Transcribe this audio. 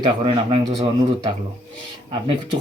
করেন, আপনার কাছে অনুরোধ থাকলো, আপনি কিছু।